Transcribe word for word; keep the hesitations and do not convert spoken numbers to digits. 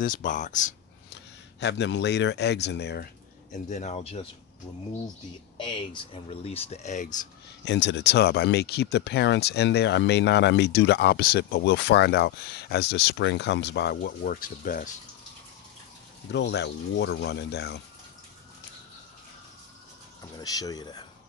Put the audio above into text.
This box, have them lay their eggs in there, and then I'll just remove the eggs and release the eggs into the tub. I may keep the parents in there. I may not. I may do the opposite, but we'll find out as the spring comes by what works the best. Look at all that water running down. I'm gonna show you that.